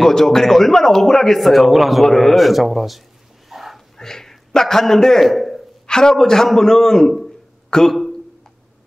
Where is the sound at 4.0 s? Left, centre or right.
Centre.